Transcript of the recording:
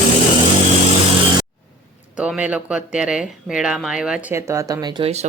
તો અમે લોકો અત્યારે મેળામાં આવ્યા છે, તો આ તમે જોઈ શકો.